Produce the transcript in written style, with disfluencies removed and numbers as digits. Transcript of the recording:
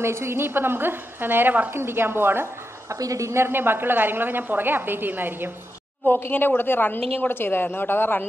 ഇനിയിപ്പോൾ നമുക്ക് നേരെ വർക്കിനിരിക്കാൻ പോവാണ്. അപ്പോൾ ഇനി ഡിന്നറിന്റെ ബാക്കിയുള്ള കാര്യങ്ങളൊക്കെ ഞാൻ പുറകെ അപ്ഡേറ്റ് ചെയ്യുന്നതായിരിക്കും. വാക്കിങ്ങിന്റെ കൂട്ടത്തിൽ റണ്ണിങ്ങും കൂടെ ചെയ്തായിരുന്നു കേട്ടോ. അത്.